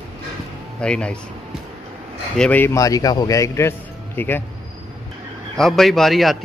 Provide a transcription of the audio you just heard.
Very nice. ये भाई माँ जी का हो गया एक ड्रेस, ठीक है। अब भाई बारी आती।